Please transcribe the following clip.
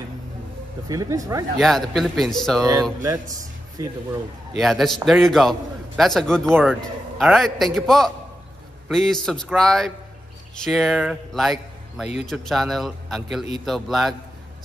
The Philippines, right? Yeah, the Philippines. So And let's feed the world. Yeah, there you go. That's a good word. All right, thank you po. Please subscribe, share, like my YouTube channel, Uncle Ito Vlog.